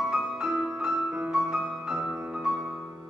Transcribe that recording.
(no speech)